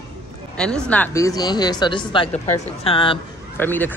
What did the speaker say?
And it's not busy in here, so this is like the perfect time for me to